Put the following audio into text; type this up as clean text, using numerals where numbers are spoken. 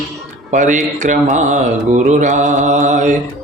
પરિક્રમા ગુરુરાય.